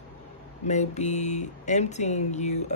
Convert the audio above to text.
may be emptying you